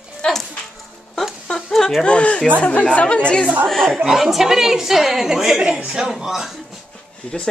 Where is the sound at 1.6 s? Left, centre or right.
Centre.